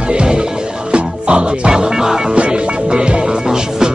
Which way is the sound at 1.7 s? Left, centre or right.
Centre.